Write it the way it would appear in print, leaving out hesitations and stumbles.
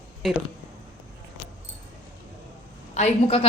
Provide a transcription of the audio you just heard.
ಇರು. ಐದು ಮುಖ.